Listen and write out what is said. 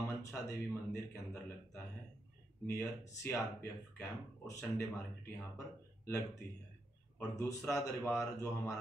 मनसा देवी मंदिर के अंदर लगता है, near CRPF camp, और संडे मार्केट यहाँ पर लगती है। और दूसरा दरबार जो हमारा